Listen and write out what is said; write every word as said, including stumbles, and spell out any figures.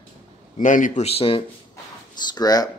ninety percent scrap.